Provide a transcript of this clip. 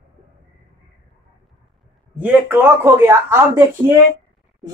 ये क्लॉक हो गया। अब देखिए।